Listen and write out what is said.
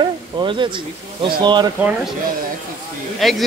What was it? A little slow out of corners? Yeah, the exit speed. Exit.